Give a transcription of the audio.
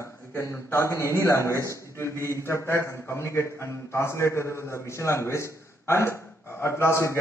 You can talk in any language, it will be interpreted and communicate and translated to the machine language, and at last you get.